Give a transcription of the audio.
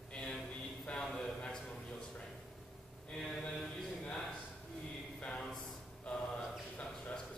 And we found the maximum yield strength. And then using that, we found stress because